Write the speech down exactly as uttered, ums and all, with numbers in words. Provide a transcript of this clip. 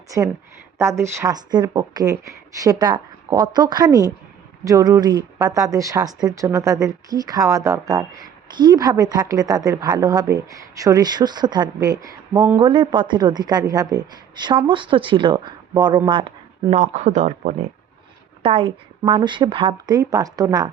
খাচ্ছেন তাদের স্বাস্থ্যের পক্ষে সেটা কতখানি জরুরি বা তাদের স্বাস্থ্যের জন্য তাদের কী খাওয়া দরকার, কীভাবে থাকলে তাদের ভালো হবে, শরীর সুস্থ থাকবে, মঙ্গলের পথের অধিকারী হবে, সমস্ত ছিল বড়মার নখদর্পণে। তাই মানুষে ভাবতেই পারত না।